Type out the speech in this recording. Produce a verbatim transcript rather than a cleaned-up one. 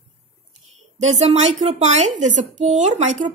There's a micropyle, there's a pore, micropyle.